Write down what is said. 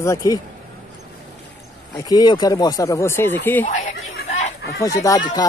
Aqui eu quero mostrar para vocês aqui a quantidade de casas.